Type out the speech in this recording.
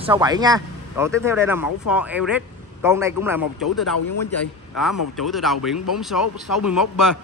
67 nha. Rồi tiếp theo đây là mẫu Ford Everest. Con đây cũng là một chủ từ đầu nha quý anh chị. Đó, một chủ từ đầu, biển 4 số 61B.